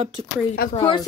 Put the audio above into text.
Up to Crazy Of course.